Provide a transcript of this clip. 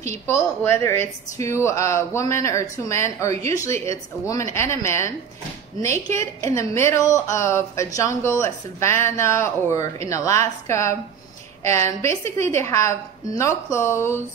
People, whether it's two women or two men, or usually it's a woman and a man, naked in the middle of a jungle, a savanna, or in Alaska. And basically they have no clothes.